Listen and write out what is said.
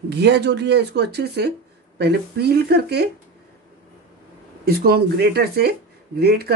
घिया जो लिया इसको अच्छे से पहले पील करके इसको हम ग्रेटर से ग्रेट कर।